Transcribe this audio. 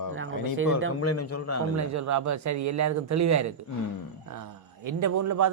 நாங்கள் இப்போ கம்ப்ளைண்ட் சொல்கிறாங்க. கம்ப்ளைண்ட் சொல்கிறோம். அப்போ சரி, எல்லாருக்கும் தெளிவாக இருக்குது. எந்த ஃபோனில் பார்த்து.